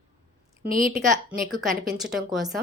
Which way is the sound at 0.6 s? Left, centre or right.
Right.